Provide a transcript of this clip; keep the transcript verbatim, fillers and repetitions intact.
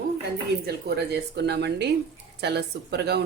కంది గింజల కూర చేసుకున్నామండి. చాలా సూపర్గా.